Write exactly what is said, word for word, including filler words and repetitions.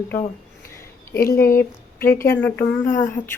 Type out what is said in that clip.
ಇಲ್ಲಿ ಪ್ರೀತಿಯನ್ನು ತುಂಬ.